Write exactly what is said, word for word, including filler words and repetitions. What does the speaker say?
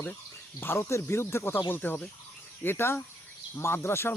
ভারতের বিরুদ্ধে কথা বলতে হবে। এটা মাদ্রাসার।